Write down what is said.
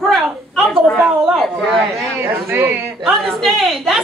Prayer, I'm going to fall off. Understand, that's